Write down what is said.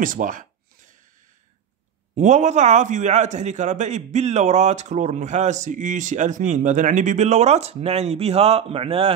مصباح، ووضع في وعاء تحليل كهربائي بلورات كلور النحاس CuCl2. ماذا نعني ببلورات؟ نعني بها معناه.